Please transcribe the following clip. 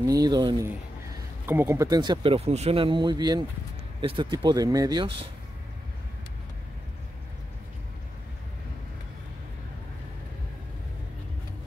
Ni como competencia, pero funcionan muy bien este tipo de medios.